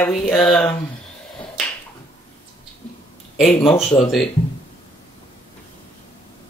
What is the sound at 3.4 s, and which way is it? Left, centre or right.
Speech, centre.